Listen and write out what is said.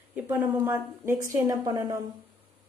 இப்போ நம்ம நெக்ஸ்ட் என்ன பண்ணணும்?